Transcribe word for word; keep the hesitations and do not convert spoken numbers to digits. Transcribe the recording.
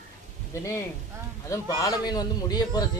Jenny, அதுவும் பாலை மீன் வந்து முடிய போகிற.